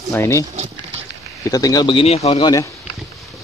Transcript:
Nah, ini kita tinggal begini ya kawan-kawan ya.